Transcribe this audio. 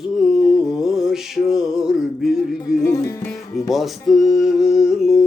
Aşar bir gün bastığımız.